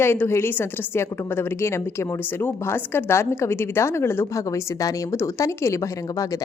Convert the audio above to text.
ಎಂದು ಹೇಳಿ ಸಂತ್ರಸ್ತೆಯ ಕುಟುಂಬದವರಿಗೆ ನಂಬಿಕೆ ಮೂಡಿಸಲು ಭಾಸ್ಕರ್ ಧಾರ್ಮಿಕ ವಿಧಿವಿಧಾನಗಳಲ್ಲೂ ಭಾಗವಹಿಸಿದ್ದಾನೆ ಎಂಬುದು ತನಿಖೆಯಲ್ಲಿ ಬಹಿರಂಗವಾಗಿದೆ.